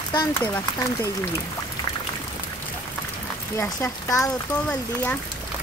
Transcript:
Bastante, bastante lluvia. Y así ha estado todo el día.